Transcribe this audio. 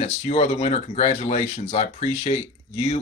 You are the winner. Congratulations. I appreciate you